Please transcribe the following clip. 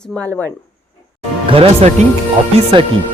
Malvan. घरासाठी, ऑफिससाठी.